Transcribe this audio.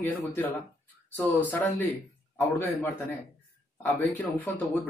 ಏನು ಗೊತ್ತಿರಲ್ಲ. So suddenly ಆ ಹುಡುಗ ಏನ್ ಮಾಡ್ತಾನೆ, ಆ ಬೆಂಕಿನ ಉಫ್ ಅಂತ ಊದ್.